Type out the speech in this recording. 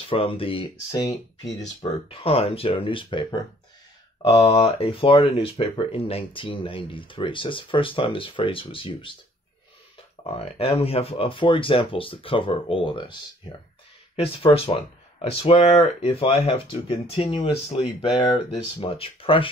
From the St. Petersburg Times, newspaper, a Florida newspaper in 1993. So that's the first time this phrase was used. All right, and we have four examples to cover all of this here. Here's the first one. I swear if I have to continuously bear this much pressure,